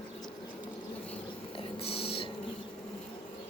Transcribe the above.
Evet.